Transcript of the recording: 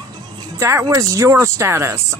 That was your status.